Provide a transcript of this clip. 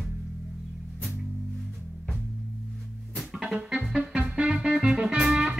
(no speech)